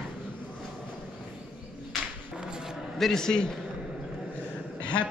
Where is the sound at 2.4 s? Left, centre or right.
Centre.